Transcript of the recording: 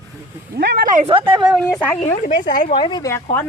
แม่มาไล่สดแต่ไปวันนี้สากินสิไปใส่บ่อยไปแบกคอน